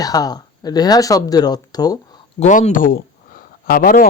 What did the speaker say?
Rhea, Rhea শব্দের অর্থ গন্ধ। আবারও।